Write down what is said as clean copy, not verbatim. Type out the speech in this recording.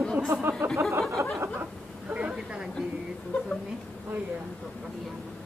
Makanya kita lagi susun nih. Oh iya. Untuk prasmanan.